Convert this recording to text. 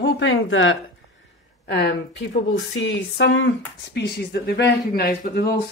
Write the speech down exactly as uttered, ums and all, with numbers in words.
Hoping that um, people will see some species that they recognise, but they'll also